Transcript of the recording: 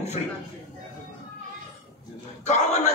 Free. Common.